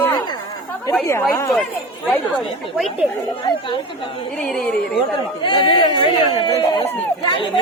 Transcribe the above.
White, white bird, white bird. White. இரு இரு இரு இரு.